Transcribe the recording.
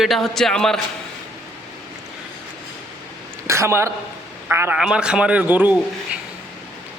এটা হচ্ছে আমার খামার, আর আমার খামারের গরু।